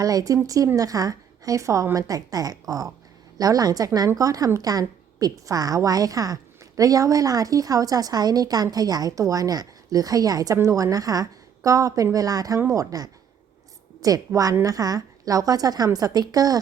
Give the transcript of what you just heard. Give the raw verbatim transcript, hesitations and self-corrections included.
อะไรจิ้มๆนะคะ ให้ฟองมันแตกๆออก แล้วหลังจากนั้นก็ทำการปิดฝาไว้ค่ะ ระยะเวลาที่เขาจะใช้ในการขยายตัวเนี่ยหรือขยายจำนวนนะคะ ก็เป็นเวลาทั้งหมดน่ะ เจ็ดวันนะคะ เราก็จะทำสติกเกอร์